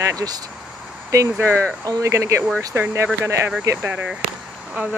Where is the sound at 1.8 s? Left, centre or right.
Right.